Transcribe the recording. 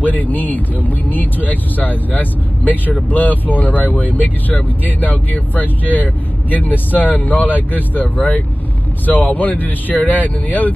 What it needs, and we need to exercise. That's make sure the blood flowing the right way, making sure that we're getting out, getting fresh air, getting the sun and all that good stuff, right? So I wanted to just share that. And then the other